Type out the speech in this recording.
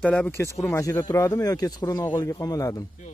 Ertalab kechqurun mana shu yerda turadimi yo kechqurun og'ilga qamaladimi?